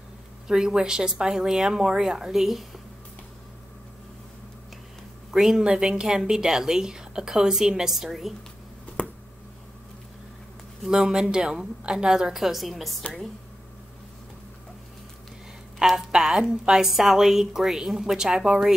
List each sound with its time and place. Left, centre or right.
0.5 s a woman's voice: centre
5.3 s a woman's voice: centre
9.0 s a sound: left
10.9 s a woman's voice: centre
16.1 s a woman's voice: centre